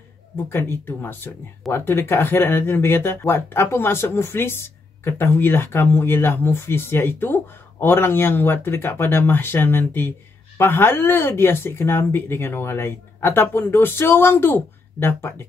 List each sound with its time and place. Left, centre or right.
0.5 s speech: left